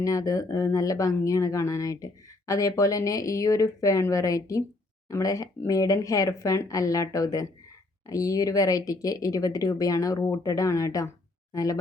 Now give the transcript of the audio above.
അത് നല്ല ഭംഗിയാണ് കാണാനായിട്ട്. അതേപോലെ തന്നെ ഈ ഒരു ഫേൺ വെറൈറ്റി നമ്മുടെ maiden hair fern അല്ല കേട്ടോ ഇത്. ഈ ഒരു വെറൈറ്റിക്ക് 20 രൂപയാണ്. റൂട്ടഡ് ആണ് കേട്ടോ. നല്ല.